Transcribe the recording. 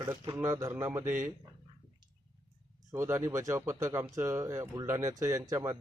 खडकपूर्णा धरणामध्ये शोध आणि बचाव पथक आमचं बुलढाण्याचं यांच्या.